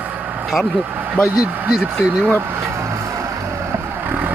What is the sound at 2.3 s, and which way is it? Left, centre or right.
Vehicle, right.